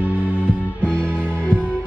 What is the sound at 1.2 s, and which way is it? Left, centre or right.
Music, left.